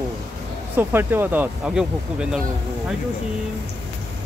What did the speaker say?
수업할 때마다 안경 벗고 맨날 보고. 발 조심.